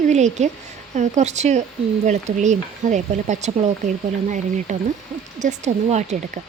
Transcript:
ഇതിലേക്ക് കുറച്ച് വെളുത്തുള്ളിയും അതേപോലെ പച്ചമുളകൊക്കെ ഇതുപോലെ ഒന്ന് അരിഞ്ഞിട്ടൊന്ന് ജസ്റ്റ് ഒന്ന് വാട്ടിയെടുക്കുക.